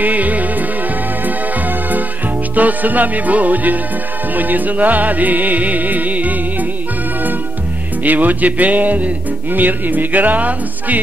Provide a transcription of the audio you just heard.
Что с нами будет, мы не знали. И вот теперь мир иммигрантский.